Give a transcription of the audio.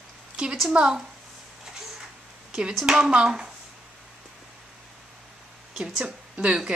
Give it to Mo. Give it to Momo. Give it to Lucas.